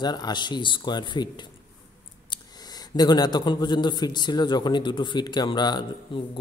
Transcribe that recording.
1080 square feet. দেখুন, এতক্ষণ পর্যন্ত ফিট ছিল, যখনই দুটো ফিটকে আমরা